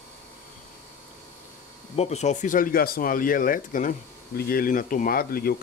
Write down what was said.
Bom, pessoal, fiz a ligação ali elétrica, né? Liguei ali na tomada, liguei o